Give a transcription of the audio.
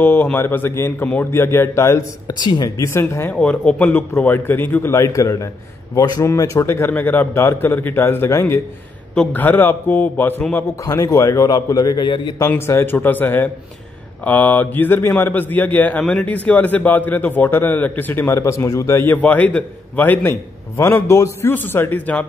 तो हमारे पास again commode दिया गया है। टाइल्स अच्छी हैं, डिसेंट हैं और open look provide कर रही हैं क्योंकि लाइट कलर्ड हैं। वॉशरूम में, छोटे घर में अगर आप डार्क कलर की टाइल्स लगाएंगे तो घर आपको, बाथरूम आपको खाने को आएगा और आपको लगेगा यार ये तंग सा है, छोटा सा है। गीज़र भी हमारे पास दिया गया है। एम्यूनिटीज़ के हवाले से बात करें तो water and electricity हमारे पास मौजूद है। ये वाहिद, वाहिद नहीं, one of those few societies जहाँ।